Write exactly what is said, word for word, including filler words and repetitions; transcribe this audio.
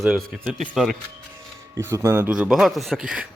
Газелівських цепі старих. Їх тут в мене дуже багато всяких.